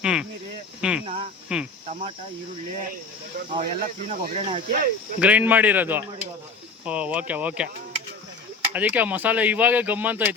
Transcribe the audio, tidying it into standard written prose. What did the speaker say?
ಕೊತ್ತಂಬರಿ, ಪುದೀನ, ಟಮಾಟ, ಈರುಳ್ಳಿ ಎಲ್ಲ ಕ್ಲೀನಾಗಿ ಒಗ್ಗರಣೆ ಹಾಕಿ. ಗ್ರೈಂಡ್ ಮಾಡಿರೋದು. ಓ, ಓಕೆ ಓಕೆ. ಅದಕ್ಕೆ ಮಸಾಲೆ ಇವಾಗ ಗಮ್ಮಂತ ಐತೆ.